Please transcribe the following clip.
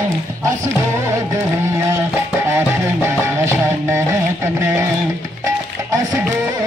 अस डोगरे आं, आखने आं शानै कन्नै। अस।